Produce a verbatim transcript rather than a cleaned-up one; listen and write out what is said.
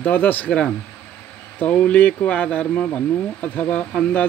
दस ग्राम तौलेको आधारमा भन्नु अथवा अन्दाज।